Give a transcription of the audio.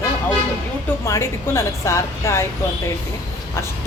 ಹೌದು, ಯೂಟ್ಯೂಬ್ ಮಾಡಿದ್ದಕ್ಕೂ ನನಗೆ ಸಾರ್ಥಕ ಆಯಿತು ಅಂತ ಹೇಳ್ತೀನಿ. ಅಷ್ಟು.